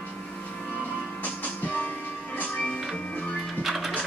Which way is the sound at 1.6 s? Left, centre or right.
Left.